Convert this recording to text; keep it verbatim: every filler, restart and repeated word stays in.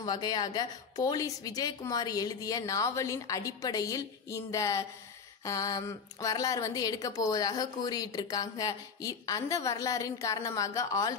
வகையாக போலீஸ் விஜயகுமார் எழுதிய நாவலின் அடிப்படையில் இந்த வரலாறு வந்து எடுக்க போவதாக கூறிட்டு இருக்காங்க. அந்த வரலாறின் காரணமாக ஆல்.